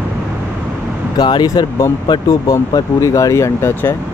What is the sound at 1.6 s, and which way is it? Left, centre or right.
Speech, left.